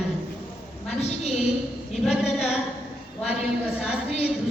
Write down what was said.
మనిషికి నిబద్ధత, వారి యొక్క శాస్త్రీయ.